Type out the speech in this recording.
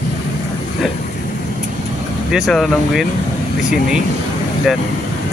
Dia selalu nungguin di sini dan.